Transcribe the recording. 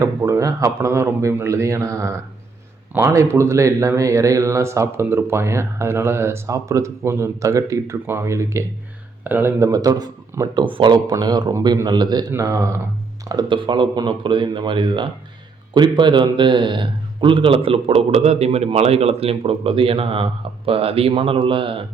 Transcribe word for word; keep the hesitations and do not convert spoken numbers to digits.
போடுங்க, அப்படின்னா தான் ரொம்பவும் நல்லது. ஏன்னா மாலை பொழுதில் எல்லாமே இரைகள்லாம் சாப்பிட்டு வந்திருப்பாங்க. அதனால் சாப்பிட்றதுக்கு கொஞ்சம் தகட்டிக்கிட்டு இருக்கும் அவங்களுக்கே. அதனால் இந்த மெத்தட் மட்டும் ஃபாலோ பண்ணுங்கள், ரொம்பவும் நல்லது. நான் அடுத்து ஃபாலோ பண்ண போகிறது இந்த மாதிரி இதுதான். குறிப்பாக இதை வந்து குளிர்காலத்தில் போடக்கூடாது, அதே மாதிரி மழை காலத்துலேயும் போடக்கூடாது. ஏன்னா அப்போ அதிகமான அளவில்.